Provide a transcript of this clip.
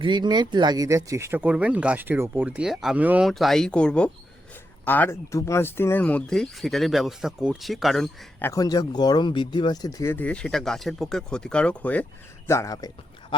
Green net লাগিয়ে দেওয়ার চেষ্টা করবেন গাছটির ওপর দিয়ে। আমিও তাই করব। আর 2-5 দিনের মধ্যেই সেটারই ব্যবস্থা করছি, কারণ এখন যা গরম বৃদ্ধি পাচ্ছে ধীরে ধীরে, সেটা গাছের পক্ষে ক্ষতিকারক হয়ে দাঁড়াবে।